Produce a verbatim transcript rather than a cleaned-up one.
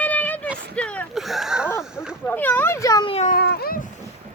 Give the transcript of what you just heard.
Yere düştü. Tamam çocuklar. Ya hocam ya.